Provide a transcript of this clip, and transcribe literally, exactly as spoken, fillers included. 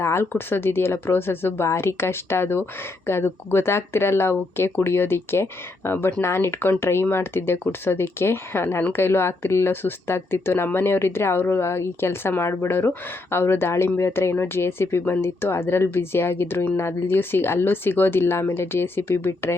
ಹಾಲು ಕುಡ್ಸೋದಿದೆಯಲ್ಲ ಪ್ರೋಸೆಸ್ಸು ಭಾರಿ ಕಷ್ಟ ಅದು. ಅದು ಗೊತ್ತಾಗ್ತಿರಲ್ಲ ಅವಕ್ಕೆ ಕುಡಿಯೋದಕ್ಕೆ. ಬಟ್ ನಾನು ಇಟ್ಕೊಂಡು ಟ್ರೈ ಮಾಡ್ತಿದ್ದೆ ಕುಡ್ಸೋದಕ್ಕೆ. ನನ್ನ ಕೈಲೂ ಆಗ್ತಿರ್ಲಿಲ್ಲ, ಸುಸ್ತಾಗ್ತಿತ್ತು. ನಮ್ಮನೆಯವರಿದ್ದರೆ ಅವರು ಈ ಕೆಲಸ ಮಾಡಿಬಿಡೋರು. ಅವರು ದಾಳಿಂಬೆ ಹತ್ರ ಏನೋ J C B ಬಂದಿತ್ತು, ಅದರಲ್ಲಿ ಬ್ಯುಸಿಯಾಗಿದ್ದರು. ಇನ್ನು ಅಲ್ಲಿಯೂ ಸಿಗ್ ಅಲ್ಲೂ ಸಿಗೋದಿಲ್ಲ ಆಮೇಲೆ J C B ಬಿಟ್ಟರೆ.